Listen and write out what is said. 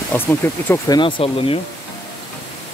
Asma köprü çok fena sallanıyor.